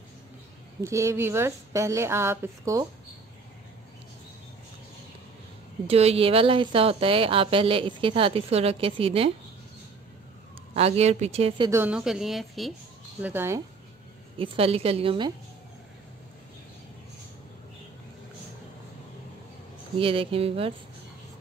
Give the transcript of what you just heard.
ये व्यूअर्स, पहले आप इसको जो ये वाला हिस्सा होता है आप पहले इसके साथ इसको रख के सीधे आगे और पीछे से दोनों कलियाँ इसकी लगाएं इस वाली कलियों में। ये देखें व्यूअर्स।